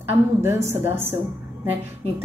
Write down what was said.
A mudança da ação, né? Então,